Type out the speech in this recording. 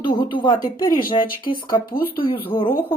Буду готувати пиріжечки з капустою, з горохом.